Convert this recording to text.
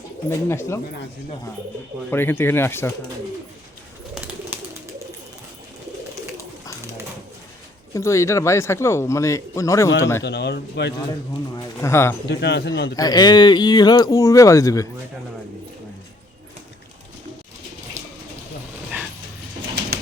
আমি একদিন আসছিলাম, পরে এখান থেকে এখানে আসতাম। কিন্তু এটার বাইরে থাকলেও মানে ওই নরের মতো নয়। না, ওর বাড়িতে হ্যাঁ, দুটো আছে না, দুটো। এই হলো উড়বে, বাজি দেবে।